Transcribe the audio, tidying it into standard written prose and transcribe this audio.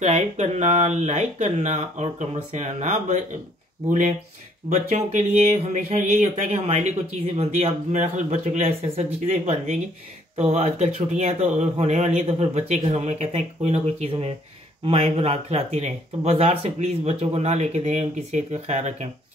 Subscribe करना, like करना और कमेंट से ना भूलें। बच्चों के लिए हमेशा यही होता है कि हमारे लिए कोई चीज़ें बनती है, अब मेरा ख्याल बच्चों के लिए ऐसे ऐसे चीज़ें बन जाएंगी। तो आजकल छुट्टियाँ तो होने वाली हैं, तो फिर बच्चे घरों में कहते हैं कि कोई ना कोई चीज़ों में माएँ बना खिलाती रहें। तो बाज़ार से प्लीज़ बच्चों को ना लेके दें, उनकी सेहत का ख्याल रखें।